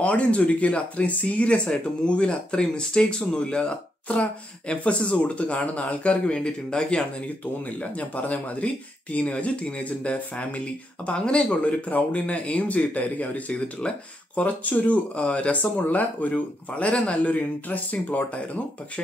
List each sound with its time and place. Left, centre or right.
0.0 s speech: left